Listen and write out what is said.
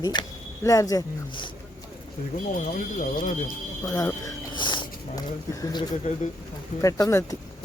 ഇല്ല അർജുൻ? ശരിക്കും ഉറങ്ങാൻ വേണ്ടിയിട്ടില്ല, വേറെ കാര്യം. അതാണ്. ഭയങ്കര തിക്കും തിരക്കൊക്കെ ആയിട്ട്. പെട്ടെന്നെത്തി.